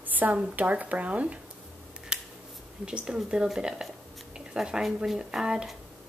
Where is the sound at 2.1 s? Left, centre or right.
Centre.